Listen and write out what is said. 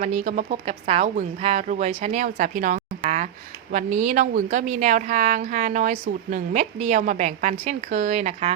วันนี้ก็มาพบกับสาวหวึงพารวย Channel จ้ะพี่น้องจ๋าวันนี้น้องหวึงก็มีแนวทางฮานอยสูตร1เม็ดเดียวมาแบ่งปันเช่นเคยนะคะ